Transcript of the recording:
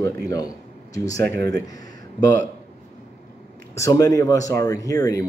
June 2nd, everything. But so many of us aren't here anymore.